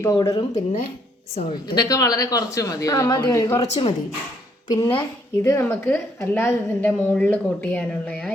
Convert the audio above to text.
പൗഡറും പിന്നെ സോൾട്ട്. ഇതൊക്കെ വളരെ കുറച്ച് മതി. ആ, മതി മതി, കുറച്ച് മതി. പിന്നെ ഇത് നമുക്ക് അല്ലാതെ ഇതിന്റെ മുകളിൽ കോട്ട് ചെയ്യാനുള്ളയാ.